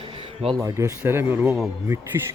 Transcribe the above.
Vallahi gösteremiyorum ama müthiş.